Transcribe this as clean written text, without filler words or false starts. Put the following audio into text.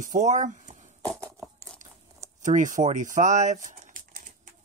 4, 345.